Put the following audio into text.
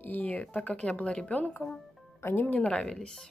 И так как я была ребенком, они мне нравились.